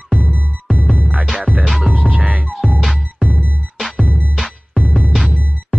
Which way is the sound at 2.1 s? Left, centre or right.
Right.